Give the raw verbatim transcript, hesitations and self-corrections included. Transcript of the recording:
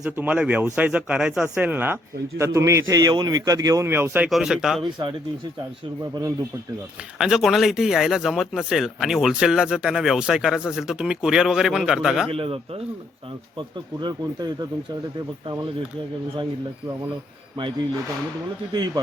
जर तुम्हाला व्यवसाय जर करायचा असेल ना, तर तुम्ही इथे येऊन विकत घेऊन व्यवसाय करू शकता. कमी साडेतीनशे चारशे रुपयापर्यंत दुपट्टे जातात. आणि जर कोणाला इथे यायला जमत नसेल आणि होलसेलला जर त्यांना व्यवसाय करायचा असेल, तर तुम्ही कुरिअर वगैरे पण करता का? केलं जातं. फक्त कुरिअर कोणतं येतं तुमच्याकडे ते फक्त आम्हाला डिक्लेअर करून सांगितलं किंवा आम्हाला माहिती दिली तर आम्ही तुम्हाला तिथेही पाठवू.